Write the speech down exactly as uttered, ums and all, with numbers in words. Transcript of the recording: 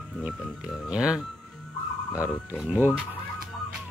Ini pentilnya baru tumbuh.